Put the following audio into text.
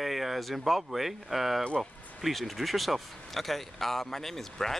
Zimbabwe. Well, please introduce yourself. Okay, my name is Brad.